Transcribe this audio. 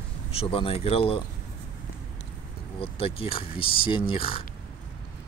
Чтобы она играла вот таких весенних.